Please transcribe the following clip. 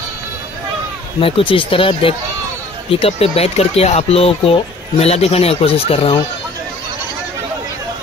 मैं कुछ इस तरह देख पिकअप पे बैठ करके आप लोगों को मेला दिखाने की कोशिश कर रहा हूँ।